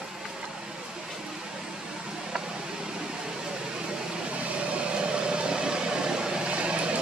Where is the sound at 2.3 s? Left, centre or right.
Centre.